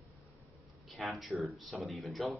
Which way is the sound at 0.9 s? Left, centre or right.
Centre.